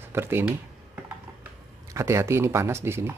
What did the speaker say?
Seperti ini. Hati-hati, ini panas di sini.